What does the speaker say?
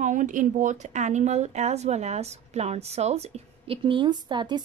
Found in both animal as well as plant cells. It means that this